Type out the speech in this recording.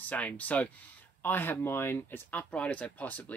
Same. So I have mine as upright as I possibly